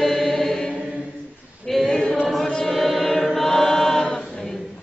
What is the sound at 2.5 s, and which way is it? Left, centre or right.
Chant, left.